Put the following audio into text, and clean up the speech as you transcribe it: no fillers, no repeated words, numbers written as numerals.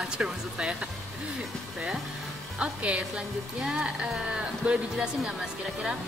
Culture maksud saya. Gitu ya. Oke, selanjutnya boleh dijelasin nggak, Mas, kira-kira?